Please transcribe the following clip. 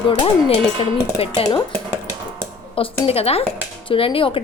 కూడా నేను ఇక్కడ మీకు పెట్టాను, వస్తుంది కదా చూడండి. ఒక.